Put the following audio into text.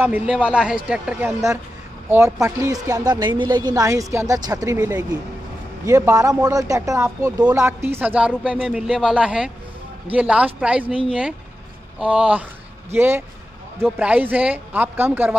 मिलने वाला है इस ट्रैक्टर के अंदर, और पटली इसके अंदर नहीं मिलेगी, ना ही इसके अंदर छतरी मिलेगी। ये 12 मॉडल ट्रैक्टर आपको 2,30,000 रुपये में मिलने वाला है। ये लास्ट प्राइस नहीं है, ये जो प्राइस है आप कम करवा।